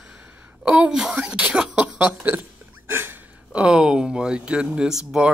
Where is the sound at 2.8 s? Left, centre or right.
Right.